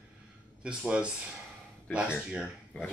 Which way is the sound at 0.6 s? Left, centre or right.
Centre.